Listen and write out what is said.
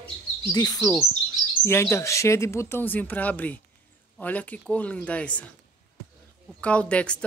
De flor. E ainda cheia de botãozinho para abrir. Olha que cor linda essa. O caudex